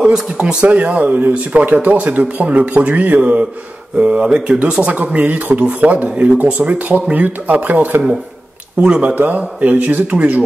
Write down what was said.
Eux, ce qu'ils conseillent, le Superaquator, c'est de prendre le produit avec 250 ml d'eau froide et le consommer 30 minutes après l'entraînement, ou le matin, et à l'utiliser tous les jours.